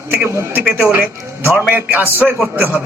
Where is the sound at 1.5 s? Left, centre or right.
Centre.